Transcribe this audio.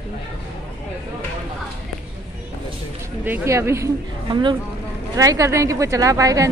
देखिए अभी हम लोग ट्राई कर रहे हैं कि वो चला पाएगा।